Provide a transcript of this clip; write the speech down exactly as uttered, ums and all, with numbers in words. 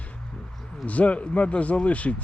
За, надо залишити.